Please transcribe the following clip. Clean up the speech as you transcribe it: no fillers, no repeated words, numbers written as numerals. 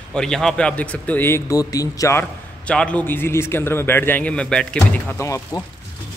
और यहाँ पे आप देख सकते हो 1 2 3 4, 4 लोग इजीली इसके अंदर में बैठ जाएंगे। मैं बैठ के भी दिखाता हूँ आपको।